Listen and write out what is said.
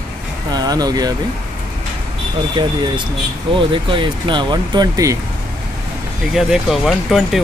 हाँ, ऑन हो गया अभी। और क्या दिया इसमें? ओ देखो इतना 120, ये क्या देखो 120।